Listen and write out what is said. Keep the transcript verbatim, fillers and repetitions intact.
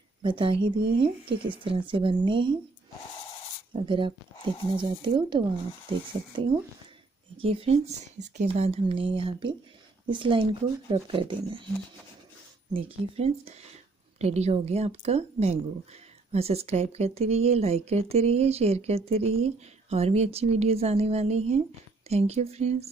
बता ही दिए हैं कि किस तरह से बनने हैं। अगर आप देखना चाहते हो तो आप देख सकते हो। देखिए फ्रेंड्स, इसके बाद हमने यहाँ पे इस लाइन को रब कर देना है। देखिए फ्रेंड्स, रेडी हो गया आपका मैंगो। और सब्सक्राइब करते रहिए, लाइक करते रहिए, शेयर करते रहिए। और भी अच्छी वीडियोस आने वाली हैं। Thank you friends.